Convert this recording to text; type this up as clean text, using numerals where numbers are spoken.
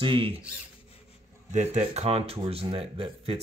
See that that contours and that fits.